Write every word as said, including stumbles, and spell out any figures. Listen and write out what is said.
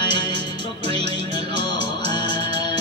ប្រក្រៃល្អ។